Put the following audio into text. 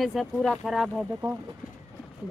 से पूरा खराब है देखो।